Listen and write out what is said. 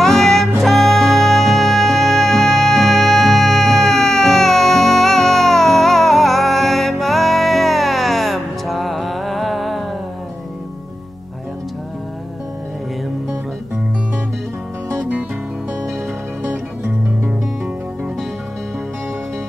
I am time. I am time. I am time.